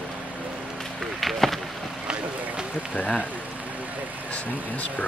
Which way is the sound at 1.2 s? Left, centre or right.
Centre.